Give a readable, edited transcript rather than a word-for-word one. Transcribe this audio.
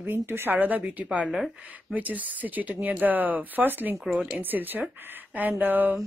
Been to Sharadha Beauty Parlor, which is situated near the First Link Road in Silchar, and